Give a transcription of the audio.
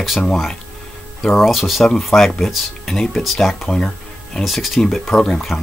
X and Y. There are also 7 flag bits, an 8-bit stack pointer, and a 16-bit program counter.